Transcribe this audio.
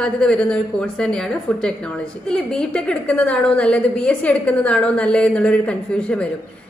സാധ്യത വരുന്ന ഒരു കോഴ്സ് തന്നെയാണ് ഫുഡ് ടെക്നോളജി. ഇതിൽ BTech എടുക്കുന്നതാണോ നല്ലത്, BSc എടുക്കുന്നതാണോ നല്ലത് എന്നുള്ളൊരു കൺഫ്യൂഷൻ വരും.